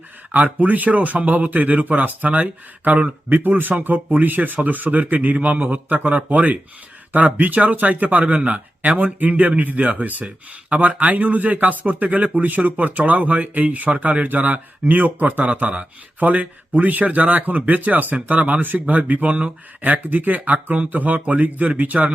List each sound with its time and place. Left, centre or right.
0.3 s speech: right